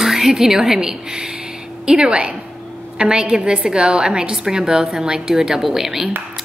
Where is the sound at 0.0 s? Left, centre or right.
Centre.